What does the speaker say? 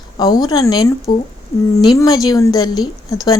ಅವರ ನೆನಪು ನಿಮ್ಮ ಜೀವನದಲ್ಲಿ ಅಥವಾ.